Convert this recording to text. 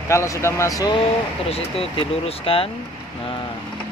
Kalau sudah masuk terus itu diluruskan. Nah.